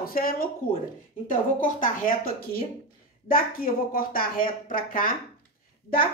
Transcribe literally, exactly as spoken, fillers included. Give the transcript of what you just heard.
Isso é loucura. Então, eu vou cortar reto aqui. Daqui eu vou cortar reto pra cá. Daqui